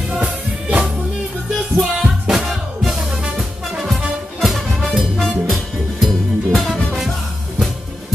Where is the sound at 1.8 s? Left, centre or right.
Centre.